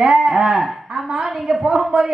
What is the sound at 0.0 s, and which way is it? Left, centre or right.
A man's voice, right.